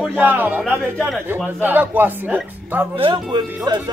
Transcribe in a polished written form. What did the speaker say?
Olaba ekyana kyewazaala. Era gwasinga. Naye gwe empisa.